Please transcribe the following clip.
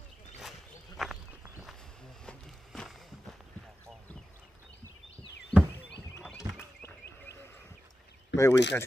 Maybe we can catch.